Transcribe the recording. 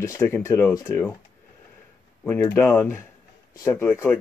Just sticking to those two. When you're done, simply click